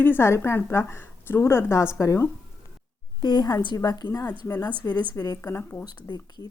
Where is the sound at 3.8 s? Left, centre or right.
Left.